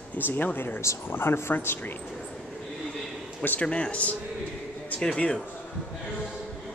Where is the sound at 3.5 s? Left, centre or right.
Left.